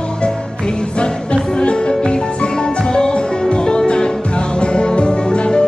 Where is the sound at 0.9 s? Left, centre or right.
Left.